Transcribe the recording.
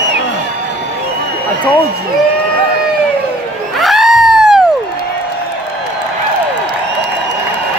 I told you.